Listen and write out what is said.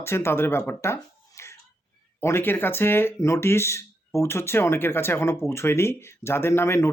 পাচ্ছেন তাদের ব্যাপারটা। অনেকের কাছে নোটিশ পৌঁছচ্ছে, অনেকের কাছে এখনও পৌঁছয়নি। যাদের নামে।